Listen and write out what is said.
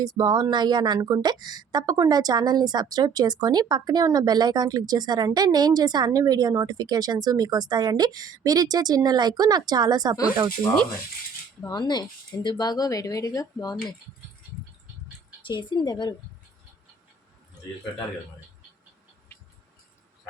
బాగున్నాయి అని అనుకుంటే తప్పకుండా ఛానల్ని సబ్స్క్రైబ్ చేసుకొని పక్కనే ఉన్న bell icon click చేశారంటే నేను చేసే అన్ని వీడియో నోటిఫికేషన్స్ మీకు వస్తాయండి. మీరు ఇచ్చే చిన్న లైక్ నాకు చాలా సపోర్ట్ అవుతుంది. బాగున్నాయి. బాగున్నాయి. ఎందుకు బాగో, వేడివేడిగా బాగున్నాయి. చేసింది ఎవరు? చేసి పెట్టాలి కదా మరి.